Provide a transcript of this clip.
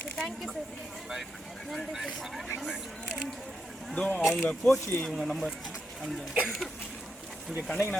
Thank you sir. நன்றி sir. இதோ அவங்க கோச் இவங்க நம்பர் அந்த இங்கே கண்ணகி.